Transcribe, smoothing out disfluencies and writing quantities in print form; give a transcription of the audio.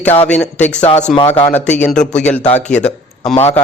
அமெரிக்காவின் டெக்சாஸ் மாகாணத்தை இன்று புயல் தாக்கியது. அம்மாகாண.